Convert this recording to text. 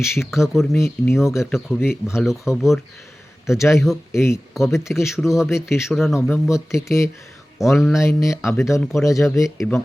শিক্ষাকর্মী নিয়োগ একটা খুবই ভালো খবর। তা যাই হোক, এই কবে থেকে শুরু হবে? 3রা নভেম্বর থেকে অনলাইনে আবেদন করা যাবে এবং।